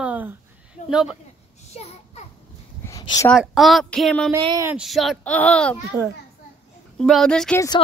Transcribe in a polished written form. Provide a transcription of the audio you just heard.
No, shut up. Shut up, cameraman. Shut up. Bro, this kid's